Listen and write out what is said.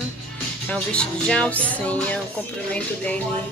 É um vestido de alcinha, o comprimento dele.